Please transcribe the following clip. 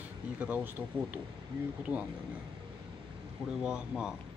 言い方をしておこうということなんだよね。これはまあ。